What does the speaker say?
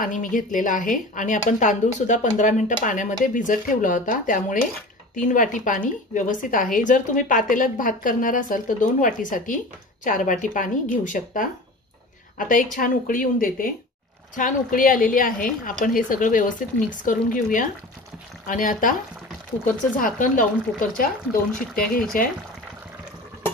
पाणी मी घेतलेलं आहे आणि आपण तांदूळ सुद्धा 15 मिनिटं पाण्यामध्ये भिजत ठेवला होता, त्यामुळे 3 वाटी पाणी व्यवस्थित आहे. जर तुम्ही पातेल्यात भात करणार असाल तर 2 वाटीसाठी 4 वाटी पाणी घेऊ शकता. आता एक छान उकळी येऊन देते. छान उकळी आलेली आहे. आपण हे सगळं व्यवस्थित मिक्स करून घेऊया आणि आता कुकरचं झाकण लावून कुकरच्या 2 शिट्ट्या घ्यायच्या आहेत.